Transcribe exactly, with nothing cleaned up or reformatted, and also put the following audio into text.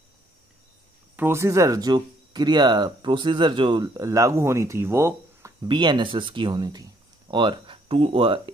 Procedure जो क्रिया procedure जो लागू होनी थी वो B N S S की होनी थी और टू।